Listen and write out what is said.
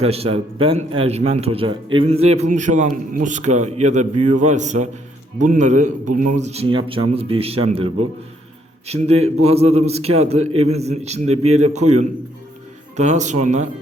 Arkadaşlar, ben Ercüment Hoca. Evinize yapılmış olan muska ya da büyü varsa bunları bulmamız için yapacağımız bir işlemdir bu. Şimdi bu hazırladığımız kağıdı evinizin içinde bir yere koyun. Daha sonra